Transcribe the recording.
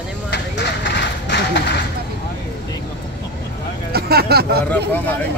Agarrar fama en